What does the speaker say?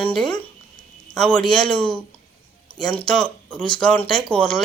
అండి. ఆ వడియాలు ఎంతో రుచిగా ఉంటాయి. కూరలు.